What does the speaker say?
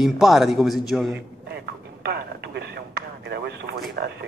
Impara di come si gioca. Ecco, impara, tu che sei un cane da questo fuoriclasse.